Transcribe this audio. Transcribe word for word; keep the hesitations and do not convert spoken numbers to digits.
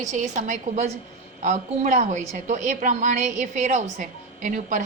છે એ સમય ખૂબ જ કુમળા હોય છે, તો એ પ્રમાણે એ ફેરવશે એની ઉપર.